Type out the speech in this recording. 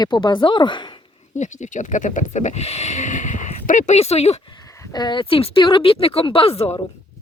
По базару. Я ж, дівчатка, тепер себе приписую цим співробітником базару.